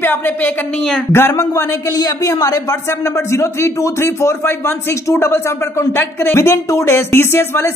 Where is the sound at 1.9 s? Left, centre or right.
Left.